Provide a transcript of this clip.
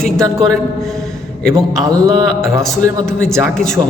দান করেন এবং আল্লাহ রাসূলের মাধ্যমে যা কিছু।